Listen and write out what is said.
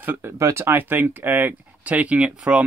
But I think taking it from